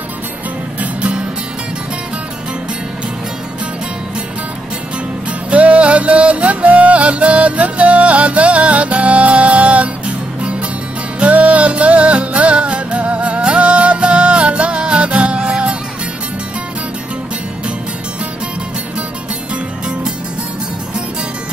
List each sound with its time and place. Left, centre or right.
0.7 s music: right
5.5 s music: right